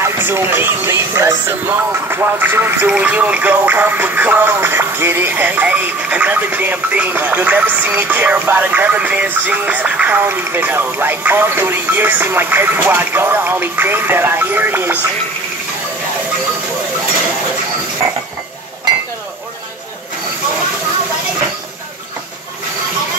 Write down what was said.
To me, leave us alone. Why don't you do you and go hump a clone? Get it? Hey, another damn thing. You'll never see me care about another man's jeans. I don't even know. Like all through the years, seem like everywhere I go, the only thing that I hear is. I'm gonna organize it.